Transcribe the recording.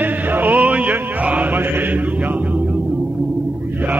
Oh Yesu Masiya.